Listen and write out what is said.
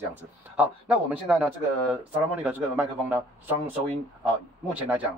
这样子。好，那我们现在呢，这个 Saramonic 这个麦克风呢，双收音啊，目前来讲。